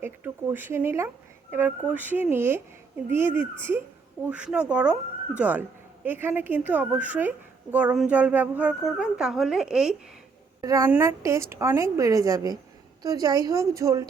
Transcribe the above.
একটু কষিয়ে নিলাম। এবার কষিয়ে নিয়ে দিয়ে দিচ্ছি উষ্ণ গরম জল। এখানে কিন্তু অবশ্যই গরম জল ব্যবহার করবেন, তাহলে এই রান্নার টেস্ট অনেক বেড়ে যাবে। তো যাই হোক, ঝোল।